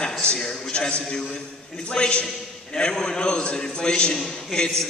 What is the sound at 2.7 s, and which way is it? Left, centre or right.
A man's voice, centre.